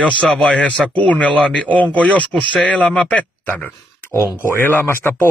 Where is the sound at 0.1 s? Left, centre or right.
Centre.